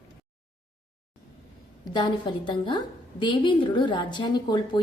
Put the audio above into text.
దాని ఫలితంగా దేవేంద్రుడు రాజ్యాన్ని కోల్పోయి.